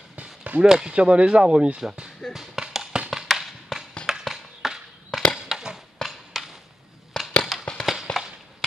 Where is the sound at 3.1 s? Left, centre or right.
Centre.